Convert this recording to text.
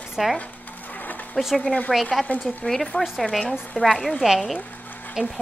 Mixer, which you're going to break up into 3 to 4 servings throughout your day and